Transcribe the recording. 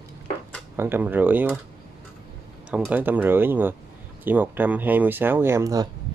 Khoảng 150 quá. Không tới 150 nhưng mà chỉ 126 gram thôi.